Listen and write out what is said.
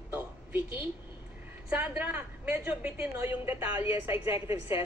Vicky? Sandra, medyo bitin, no, yung detalye sa executive session.